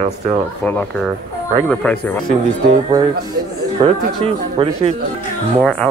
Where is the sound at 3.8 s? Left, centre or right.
Centre.